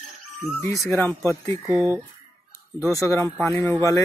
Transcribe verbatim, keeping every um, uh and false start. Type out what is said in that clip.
बीस ग्राम पत्ती को दो सौ ग्राम पानी में उबाले।